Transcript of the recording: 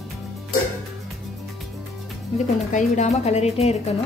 இது கொஞ்சம் கைவிடாமல் கிளறிட்டே இருக்கணும்.